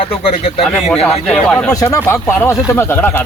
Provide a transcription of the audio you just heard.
વાતો કરે કે તમે અમે મોટા સમજ્યા એવા પણ શેના ભાગ પાડવા છે? તમે ઝઘડા.